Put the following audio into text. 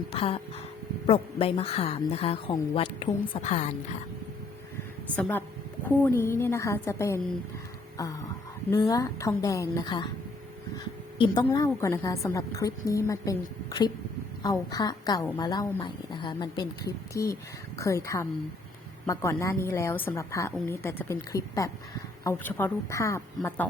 พระ ปรกใบมะขามนะคะของวัดทุ่งสะพานค่ะ สำหรับคู่นี้เนี่ยนะคะจะเป็น เนื้อทองแดงนะคะ อิ่มต้องเล่าก่อนนะคะสำหรับคลิปนี้มันเป็นคลิปเอาพระเก่ามาเล่าใหม่นะคะ มันเป็นคลิปที่เคยทำ มาก่อนหน้านี้แล้วสำหรับพระองค์นี้แต่จะเป็นคลิปแบบเอาเฉพาะรูปภาพมาต่อ